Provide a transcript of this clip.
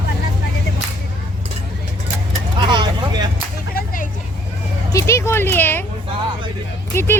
किती गोली आहे? किती?